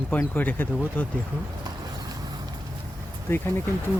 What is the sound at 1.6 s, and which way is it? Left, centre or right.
Vehicle, right.